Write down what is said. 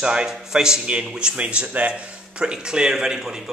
Side facing in, which means that they're pretty clear of anybody.